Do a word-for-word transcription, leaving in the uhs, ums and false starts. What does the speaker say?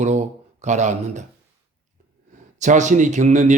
가라앉는다. 자신이 겪는